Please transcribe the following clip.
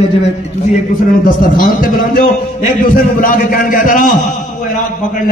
جیویں تسی اک دوسرے نوں دسترخوان تے بلاندے ہو، اک دوسرے نوں بلا کے کہن گے، ادھر آ، توں عراق پکڑ لے۔